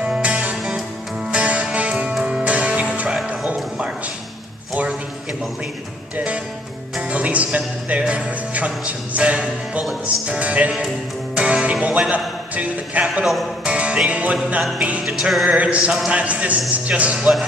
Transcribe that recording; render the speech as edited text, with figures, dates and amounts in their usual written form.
People tried to hold a march for the immolated dead. Police met there with truncheons and bullets to the head. People went up to the Capitol. They would not be deterred. Sometimes this is just what